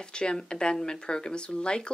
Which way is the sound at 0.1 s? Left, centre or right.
Left.